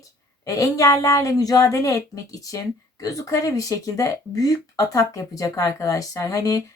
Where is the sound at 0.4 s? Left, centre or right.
Left.